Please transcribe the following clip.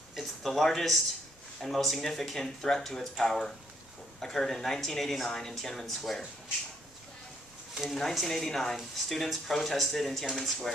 It's the largest and most significant threat to its power occurred in 1989 in Tiananmen Square. In 1989, students protested in Tiananmen Square.